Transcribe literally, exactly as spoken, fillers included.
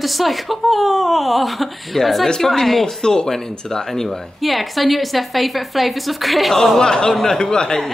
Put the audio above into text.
Just like, oh. Yeah, like, there's probably right. more thought went into that anyway. Yeah, because I knew it's their favourite flavours of crisps. Oh wow, no way.